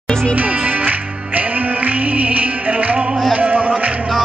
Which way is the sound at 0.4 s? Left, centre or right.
Right.